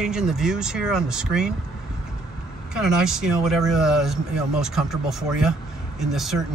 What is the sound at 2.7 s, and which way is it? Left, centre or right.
Speech, centre.